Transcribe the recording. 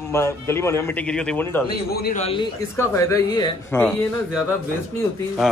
गली मोहल्ले में मिट्टी गिरी होती है वो नहीं डालनी? नहीं, वो नहीं डालनी। इसका फायदा ये है कि ये ना ज्यादा वेस्ट नहीं होती।